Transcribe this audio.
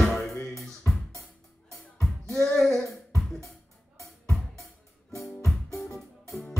Chinese. Yeah.